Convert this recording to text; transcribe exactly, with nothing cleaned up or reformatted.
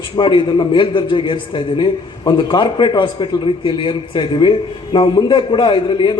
ಮಾಡಿ ಇದನ್ನು ಮೇಲ್ದರ್ಜೆಗೆ ಏರಿಸ್ತಾ ಇದ್ದೀನಿ. ಒಂದು ಕಾರ್ಪೊರೇಟ್ ಹಾಸ್ಪಿಟಲ್ ರೀತಿಯಲ್ಲಿ ಏರಿಸ್ತಾ ಇದ್ದೀವಿ ನಾವು. ಮುಂದೆ ಕೂಡ ಇದರಲ್ಲಿ ಏನು.